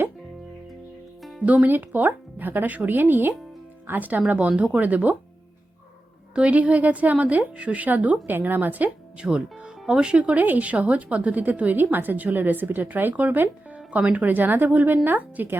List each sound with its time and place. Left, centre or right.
1.2 s music: centre
1.5 s speech: right
6.3 s speech: right
9.2 s speech: centre; by 13.7 s right
13.7 s speech: right